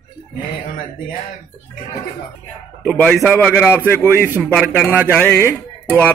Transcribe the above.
तो भाई साहब, अगर आपसे कोई संपर्क करना चाहे तो आप।